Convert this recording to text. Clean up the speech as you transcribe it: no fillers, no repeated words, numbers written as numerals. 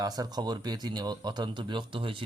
আসার খবর পেয়ে তিনি অত্যন্ত বিরক্ত হয়েছিলেন।